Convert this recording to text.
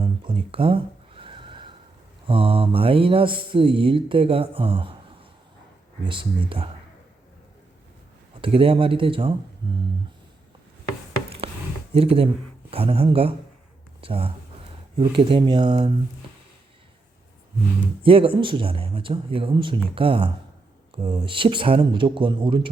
보니까 마이너스 2일 때가 였습니다. 어떻게 돼야 말이 되죠? 이렇게 되면 가능한가? 자, 이렇게 되면 얘가 음수잖아요. 맞죠? 얘가 음수니까 그 14는 무조건 오른쪽.